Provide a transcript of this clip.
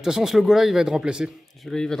De toute façon, ce logo-là, il va être remplacé. Celui-là, il va être